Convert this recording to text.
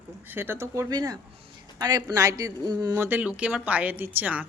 সেটা তো করবি না। আরে নাইটির মধ্যে লুকিয়ে আমার পায়ে দিচ্ছে।